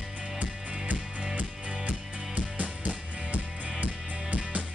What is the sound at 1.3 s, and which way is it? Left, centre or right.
Music, right.